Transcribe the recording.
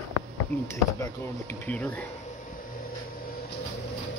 I'm going to take you back over to the computer.